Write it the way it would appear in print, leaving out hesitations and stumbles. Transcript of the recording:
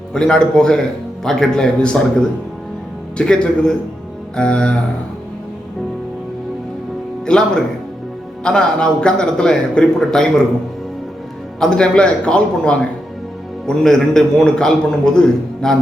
வெளிநாடு போக பாக்கெட்டில் விசா இருக்குது, டிக்கெட் இருக்குது, எல்லாம் இருக்குது. ஆனால் நான் உட்கார்ந்த இடத்துல குறிப்பிட்ட டைம் இருக்கும். அந்த டைமில் கால் பண்ணுவாங்க. 1 2 3 கால் பண்ணும்போது நான்